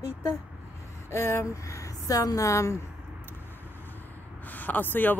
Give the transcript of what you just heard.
Lite. Sen, alltså jag